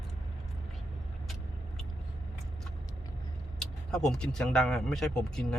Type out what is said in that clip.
ถ้าผมกินเสียงดังอ่ะไม่ใช่ผมกินนะ